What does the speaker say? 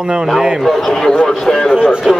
Well-known name.